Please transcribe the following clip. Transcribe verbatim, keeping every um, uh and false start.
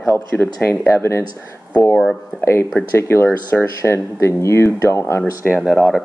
Helps you to obtain evidence for a particular assertion, then you don't understand that audit.